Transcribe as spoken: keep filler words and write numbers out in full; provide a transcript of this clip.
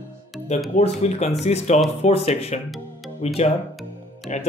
The course will consist of four sections, which are at the